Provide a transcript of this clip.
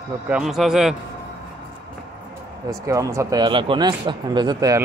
Lo que vamos a hacer es que vamos a tallarla con esta, en vez de tallarla.